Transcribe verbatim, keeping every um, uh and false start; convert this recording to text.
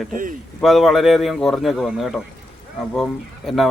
ഇപ്പോൾ അത് വളരെയധികം കുറഞ്ഞൊക്കെ വന്നു കേട്ടോ. അപ്പം എന്നാ.